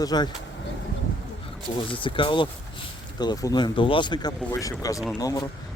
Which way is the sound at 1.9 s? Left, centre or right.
Left.